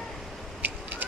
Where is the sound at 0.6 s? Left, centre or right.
Right.